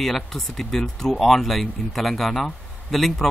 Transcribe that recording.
Electricity bill through online in Telangana. The link